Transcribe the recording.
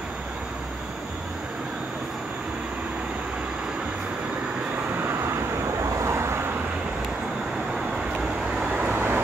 (no speech)